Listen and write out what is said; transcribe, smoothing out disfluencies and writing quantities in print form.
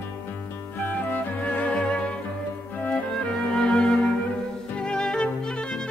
(no speech)